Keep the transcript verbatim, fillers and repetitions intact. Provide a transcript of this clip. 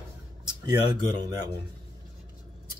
Yeah, I'm good on that one.